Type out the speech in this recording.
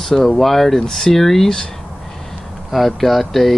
So wired in series. I've got a